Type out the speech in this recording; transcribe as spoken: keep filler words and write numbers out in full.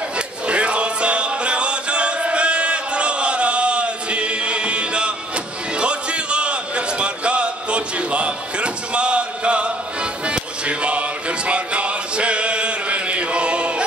Keď som sa prevážal z Petrova Radžína, točila krčmárka, točila krčmárka, točila krčmárka červený.